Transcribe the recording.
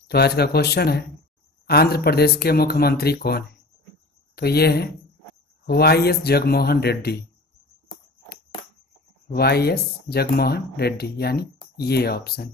तो आज का क्वेश्चन है, आंध्र प्रदेश के मुख्यमंत्री कौन है? तो ये है YS Jagmohan Reddy. YS Jagmohan Reddy, यानी ये ऑप्शन।